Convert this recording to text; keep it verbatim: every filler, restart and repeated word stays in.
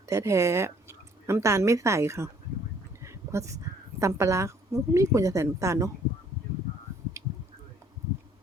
แท้ๆ น้ำตาลไม่ใส่ค่ะ เพราะ ตำปลาร้าไม่ควรจะใส่น้ำตาลเนาะ